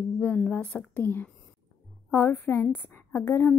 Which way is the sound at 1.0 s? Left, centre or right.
Left.